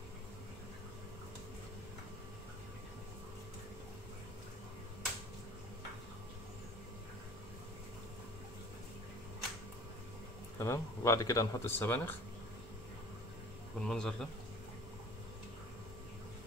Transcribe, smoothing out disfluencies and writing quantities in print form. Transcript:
تمام. وبعد كده هنحط السبانخ بالمنظر ده.